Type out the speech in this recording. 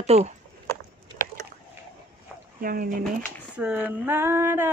Tuh. Yang ini nih. Senada.